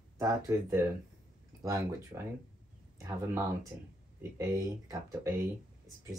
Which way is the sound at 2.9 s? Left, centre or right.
Centre.